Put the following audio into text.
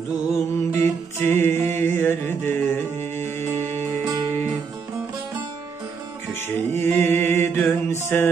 Yolun bittiği yerde köşeyi dönsen.